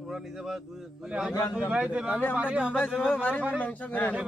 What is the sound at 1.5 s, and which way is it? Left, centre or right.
A man's voice, right.